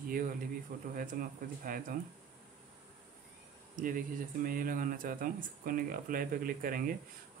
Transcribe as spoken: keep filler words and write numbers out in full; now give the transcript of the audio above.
ये वाली भी फ़ोटो है तो मैं आपको दिखा देता हूँ। ये देखिए, जैसे मैं ये लगाना चाहता हूँ, इसको करने के अप्लाई पे क्लिक करेंगे।